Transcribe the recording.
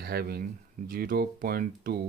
Having 0.2.